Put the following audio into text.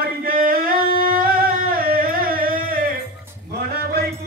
ଯେ ଗଲେ।